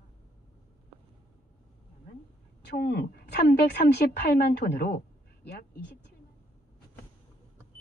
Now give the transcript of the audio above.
총 338만 톤으로 약 27만.